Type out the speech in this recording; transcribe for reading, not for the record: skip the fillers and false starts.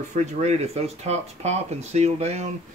Refrigerated, if those tops pop and seal down,